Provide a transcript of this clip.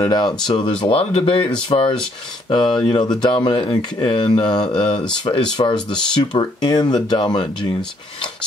Out. So there's a lot of debate as far as the dominant and as far as the super in the dominant genes.